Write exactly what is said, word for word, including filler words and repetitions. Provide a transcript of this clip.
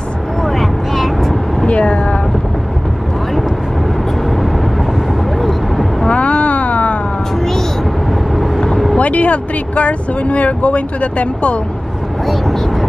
Four at that. Yeah. One, two, three. Ah. Three. Why do you have three cars when we're going to the temple? I need.